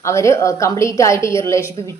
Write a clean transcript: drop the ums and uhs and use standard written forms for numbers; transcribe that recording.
അവർ complete ആയിട്ട് ഈ relationship.